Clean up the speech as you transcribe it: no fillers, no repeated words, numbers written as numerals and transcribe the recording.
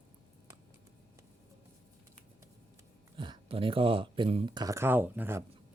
ตัวนี้ก็เป็นขาเข้านะครับ